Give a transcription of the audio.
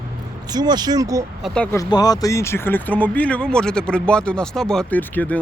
Цю машинку, а також багато інших електромобілів ви можете придбати у нас на Богатирській 1.